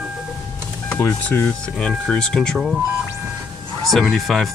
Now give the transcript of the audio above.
Bluetooth and cruise control. 75.